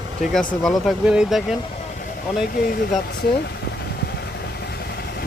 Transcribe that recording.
ঠিক আছে, ভালো থাকবেন। এই দেখেন অনেকে এই যে যাচ্ছে।